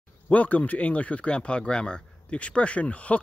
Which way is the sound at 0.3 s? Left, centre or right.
Left.